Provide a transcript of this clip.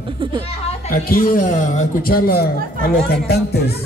Aquí a escuchar a los cantantes.